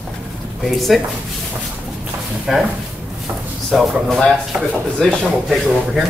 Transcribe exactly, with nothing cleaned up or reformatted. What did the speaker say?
Basic. Okay. So from the last fifth position, we'll take her over here.